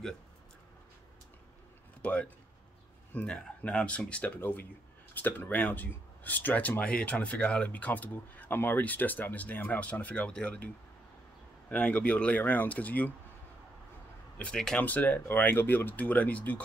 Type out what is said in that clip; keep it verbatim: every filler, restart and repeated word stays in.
Good. But nah, nah, I'm just gonna be stepping over you, stepping around you, scratching my head, trying to figure out how to be comfortable. I'm already stressed out in this damn house trying to figure out what the hell to do. And I ain't gonna be able to lay around because of you. If it comes to that, or I ain't gonna be able to do what I need to do.